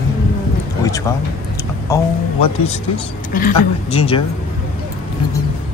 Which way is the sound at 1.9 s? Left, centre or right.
Centre.